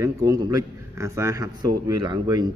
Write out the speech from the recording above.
ចឹងកូនកុំភ្លេចអាសាហាត់សូត្រវាឡើងវិញ។